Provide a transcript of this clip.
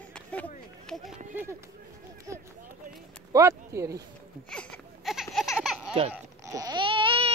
او تیری۔ چل، چل۔